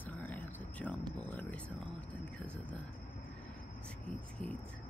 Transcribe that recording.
Sorry, I have to jumble every so often because of the skeet skeets.